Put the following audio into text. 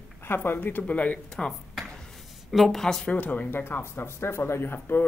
Have a little bit like kind of low pass filtering, that kind of stuff. Therefore, like you have blurring.